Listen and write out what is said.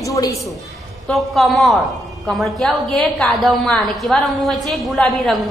જોડીશું. તો કમળ, કમળ ક્યાં ઉગે? કાદવમાં. અને કેવા રંગનું હોય છે? ગુલાબી રંગનું.